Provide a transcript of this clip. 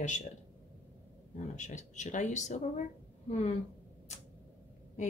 I should. I don't know, should I use silverware? Maybe.